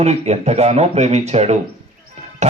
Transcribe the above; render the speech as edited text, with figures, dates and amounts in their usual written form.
ఎంతగానో ప్రేమించాడు.